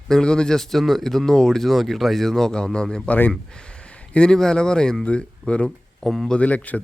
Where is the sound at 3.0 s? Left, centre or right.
Left.